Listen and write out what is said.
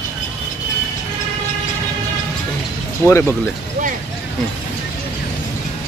वर आहे बघले.